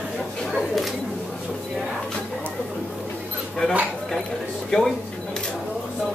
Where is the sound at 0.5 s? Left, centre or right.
Centre.